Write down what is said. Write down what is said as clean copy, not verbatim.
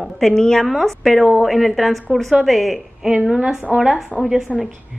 teníamos, pero en el transcurso de en unas horas, oh, ya están aquí.